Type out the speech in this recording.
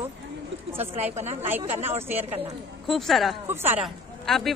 Subscribe करना, like करना और शेयर करना। खूब सारा, खूब सारा। आप भी।